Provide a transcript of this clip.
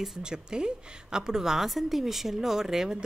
అని చెప్తే అప్పుడు వాసంతి విషయంలో రేవంత్.